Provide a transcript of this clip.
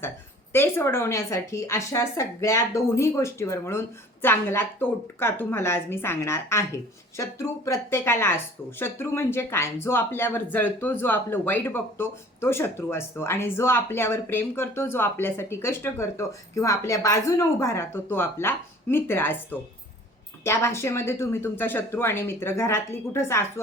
ते सोडवण्यासाठी अशा सगळ्या दोन्ही गोष्टीवर म्हणून चांगला तोटका तुम्हाला आज मी सांगणार आहे. शत्रू प्रत्येकाला असतो. शत्रू म्हणजे काय? जो आपल्यावर जळतो, जो आपलं वाईट बघतो तो शत्रू असतो. आणि जो आपल्यावर प्रेम करतो, जो आपल्यासाठी कष्ट करतो किंवा आपल्या बाजूनं उभा राहतो तो आपला मित्र असतो. त्या भाषेमध्ये तुम्ही तुमचा शत्रू आणि मित्र, घरातली कुठं सासू.